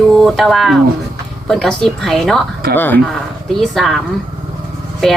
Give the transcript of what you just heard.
อยู่แต่ว่าเพิ่นกระซิบให้เนาะ ครับผม ตี 3